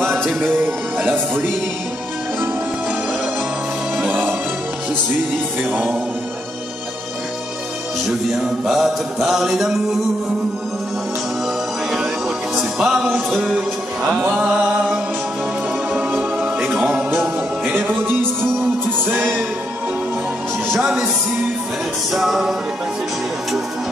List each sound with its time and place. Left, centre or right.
0.2 s music: centre
0.5 s music: right
4.0 s music: right
5.6 s music: right
8.6 s mantra: centre
12.5 s music: centre
14.2 s a sound: centre
15.9 s music: right
20.6 s music: right
22.1 s mantra: centre